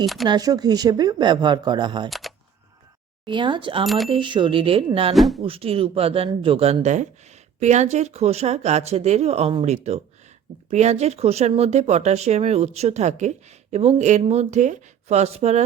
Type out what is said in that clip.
কীটনাশক হিসেবে ব্যবহার করা হয়। পেঁয়াজ আমাদের শরীরের নানা পুষ্টির উপাদান যোগান দেয়। পেঁয়াজের খোসা গাছেদের অমৃত। পেঁয়াজের খোসার মধ্যে পটাশিয়ামের উৎস থাকে এবং এর মধ্যে ফসফরাস।